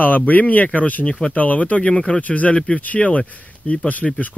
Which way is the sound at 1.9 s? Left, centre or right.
Left.